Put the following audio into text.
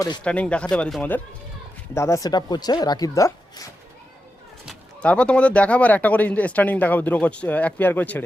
Standing দেখাতে পারি তোমাদের। দাদা সেট আপ করছে, রাকিব দা। তারপর তোমাদের দেখাবো আর একটা করে স্ট্যান্ডিং দেখাবো, দুটো করে, এক পেয়ার করে ছেড়ে।